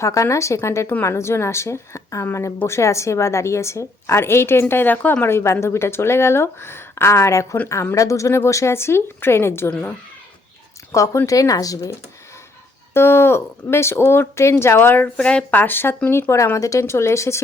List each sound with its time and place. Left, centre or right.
0.0 s speech: left
10.9 s speech: left
12.9 s speech: left